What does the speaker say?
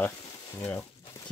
you know,